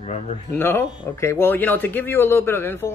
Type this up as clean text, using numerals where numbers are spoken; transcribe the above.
Remember? No? Okay. Well, you know, to give you a little bit of info